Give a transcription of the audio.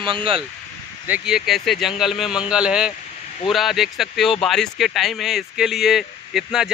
मंगल, देखिए कैसे जंगल में मंगल है पूरा, देख सकते हो। बारिश के टाइम है, इसके लिए इतना।